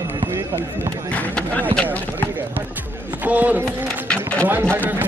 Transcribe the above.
Score Royal Fighters.